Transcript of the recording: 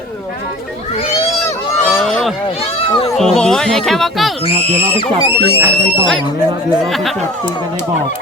โอ้โหไอ้แค่มากล้อง นะครับเดี๋ยวเราไปจับจริงกันในบ่อนะครับเดี๋ยวเราไปจับจริงกันในบ่อ